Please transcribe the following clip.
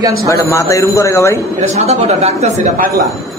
ভাই, এটা মাথা এরকম করে গা ভাই? এটা সাদা পাটা ডাকতেছে, এটা পাগলা।